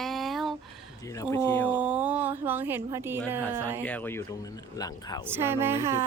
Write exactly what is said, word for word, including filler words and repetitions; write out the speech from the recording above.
ว ที่เรา โอ้ ไปเที่ยว มองเห็นพอดี วัด เลย ผาซ่อนแก้วก็อยู่ตรงนั้นน่ะหลังเขา ใช่ไหมคะ แล้วตรงนั้นคือ